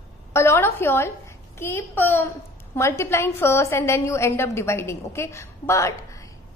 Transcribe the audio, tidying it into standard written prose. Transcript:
A lot of y'all keep multiplying first and then you end up dividing, okay? But